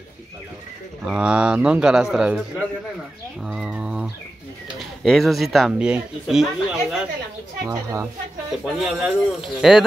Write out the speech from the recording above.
Ah, nunca las traduce. Ah, eso sí también. Y se ponía a hablar. Ajá. Se ponía a hablar uno.